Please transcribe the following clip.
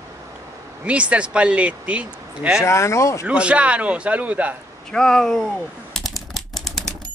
Mister Spalletti. Luciano, saluta. Ciao.